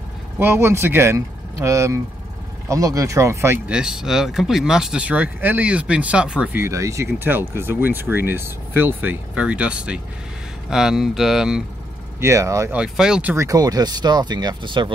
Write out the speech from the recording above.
Well, once again, I'm not going to try and fake this. Complete masterstroke. Ellie has been sat for a few days, you can tell, because the windscreen is filthy, very dusty. And yeah, I failed to record her starting after several